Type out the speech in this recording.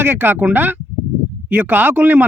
అలాగే కాకుండా ఈ యొక్క ఆకుల్ని మనం